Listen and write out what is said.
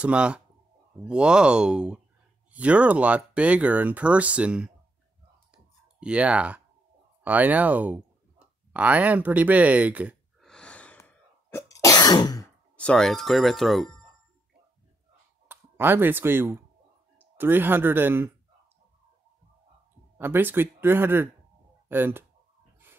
Whoa, you're a lot bigger in person. Yeah, I know. I am pretty big. Sorry, I have to clear my throat. I'm basically 300 and...